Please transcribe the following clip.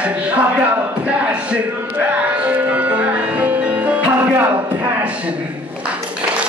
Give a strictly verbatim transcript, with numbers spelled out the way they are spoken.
I got a passion. I got a passion.